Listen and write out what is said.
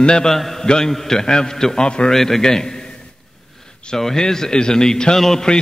Never going to have to offer it again. So his is an eternal priesthood.